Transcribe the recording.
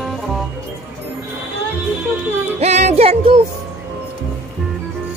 Dyan, go.